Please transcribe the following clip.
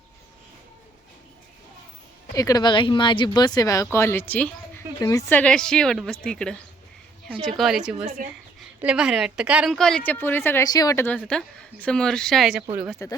इकडं बघा, ही माझी बस आहे बघा कॉलेजची. तर मी सगळ्यात शेवट बसते इकडं. ही आमची कॉलेजची बस आहे. लय भारी वाटतं, कारण कॉलेजच्या पूर्वी सगळ्या शेवटच बसतात, समोर शाळेच्या पूर्वी बसतात.